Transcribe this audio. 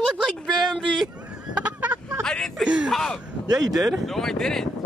Look like Bambi. I didn't say stop. Yeah, you did. No, I didn't.